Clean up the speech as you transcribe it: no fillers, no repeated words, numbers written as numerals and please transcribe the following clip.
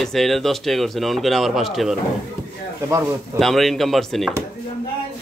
এটা 10 টাকা করছেন, অন করে আবার 5 টাকা পারবো। বাড়বো। তা আমরা ইনকাম বাড়ছে নি।